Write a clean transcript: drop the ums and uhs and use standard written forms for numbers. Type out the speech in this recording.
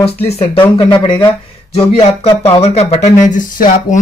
Mostly shut down करना पड़ेगा। जो भी आपका पावर का बटन है जिससे आप ऑन।